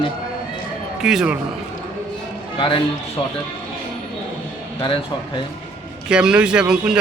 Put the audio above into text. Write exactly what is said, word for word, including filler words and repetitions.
কি হয়েছে ঘটনা? Current short, current short খায়। কেমনে হয়েছে এবং কোন?